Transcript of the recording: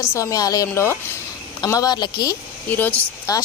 స్వామి ఆలయంలో అమ్మవార్లకి ఈరోజు.